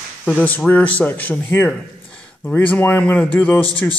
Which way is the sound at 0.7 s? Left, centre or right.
Centre.